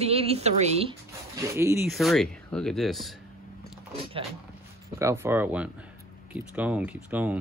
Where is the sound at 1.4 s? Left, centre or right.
Centre.